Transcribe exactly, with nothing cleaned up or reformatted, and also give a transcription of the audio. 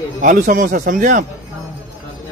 आलू समोसा समझे आप?